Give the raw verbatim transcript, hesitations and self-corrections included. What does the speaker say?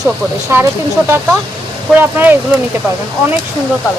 করে সাড়ে তিনশো টাকা করে আপনারা এগুলো নিতে পারবেন। অনেক সুন্দর কালার।